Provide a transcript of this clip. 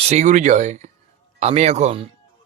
শ্রী গুরু জয়। আমি এখন